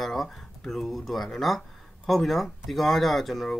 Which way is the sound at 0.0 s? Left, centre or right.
Centre.